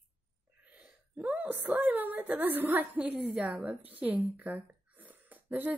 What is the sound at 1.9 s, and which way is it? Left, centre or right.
A woman's voice, right.